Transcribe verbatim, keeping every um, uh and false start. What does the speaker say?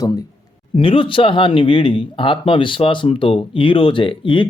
నిరుత్సాహాన్ని వీడి ఆత్మవిశ్వాసంతో ఈరోజే ఈ.